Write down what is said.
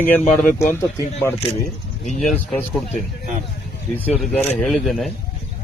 ಏನ್ ಮಾಡಬೇಕು ಅಂತ ಥಿಂಕ್ ಮಾಡ್ತೀವಿ. ಇಂಜಿನಿಯರ್ಸ್ ಕಳ್ಸ್ಕೊಡ್ತೀನಿ. DC ಅವರು ಇದ್ದಾರೆ, ಹೇಳಿದ್ದೇನೆ.